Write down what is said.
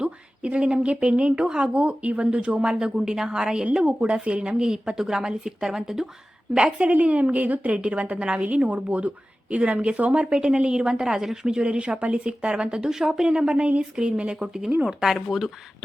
ಇದರಲ್ಲಿ ನಮಗೆ ಪೆಂಡೆಂಟು ಹಾಗೂ ಈ ಒಂದು ಜೋಮಾಲದ ಗುಂಡಿನ ಹಾರ ಎಲ್ಲವೂ ಕೂಡ ಸೇರಿ ನಮಗೆ 20 ಗ್ರಾಮಲ್ಲಿ ಸಿಗ್ತಾ ಇರುವಂಥದ್ದು. ಬ್ಯಾಕ್ ಸೈಡಲ್ಲಿ ನಮಗೆ ಇದು ಥ್ರೆಡ್ ಇರುವಂಥದ್ದು ನಾವಿಲ್ಲಿ ನೋಡ್ಬೋದು. ಇದು ನಮಗೆ ಸೋಮವಾರಪೇಟೆನಲ್ಲಿ ಇರುವಂಥ ರಾಜಲಕ್ಷ್ಮಿ ಜ್ಯುವೆಲರಿ ಶಾಪಲ್ಲಿ ಸಿಗ್ತಾ ಇರುವಂಥದ್ದು. ಶಾಪಿನ ನಂಬರ್ನ ಇಲ್ಲಿ ಸ್ಕ್ರೀನ್ ಮೇಲೆ ಕೊಟ್ಟಿದ್ದೀನಿ, ನೋಡ್ತಾ ಇರ್ಬೋದು.